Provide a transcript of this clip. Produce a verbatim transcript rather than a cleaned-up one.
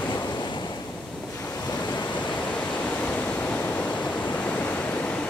(no speech)